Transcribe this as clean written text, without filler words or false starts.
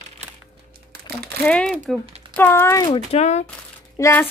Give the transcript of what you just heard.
Okay, goodbye. We're done. Last.